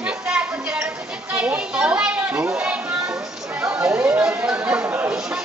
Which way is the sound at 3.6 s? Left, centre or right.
Right.